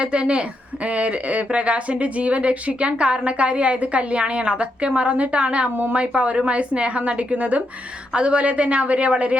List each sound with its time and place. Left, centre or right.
0.0 s a woman's voice: right